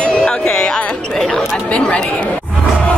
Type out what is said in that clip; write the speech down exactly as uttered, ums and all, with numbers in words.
Okay, I, yeah, I've been ready.